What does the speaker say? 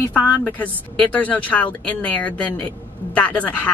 Fine, because if there's no child in there, then that doesn't